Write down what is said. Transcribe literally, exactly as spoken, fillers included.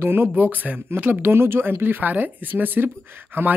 दोनों बॉक्स है, मतलब दोनों जो एम्पलीफायर है इसमें सिर्फ हमारे।